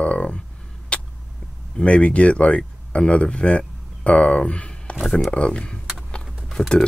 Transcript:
Maybe get like another vent, I can for through the